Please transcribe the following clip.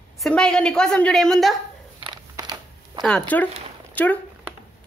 Simba ఇగో నీకోసం చూడు ఏముందో. చూడు చూడు.